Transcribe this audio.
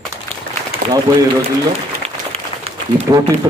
రాబోయే రోజుల్లో ఈ పోటీ.